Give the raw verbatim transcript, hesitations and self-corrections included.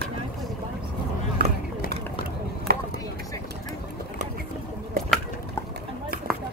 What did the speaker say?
Now I play with Bob.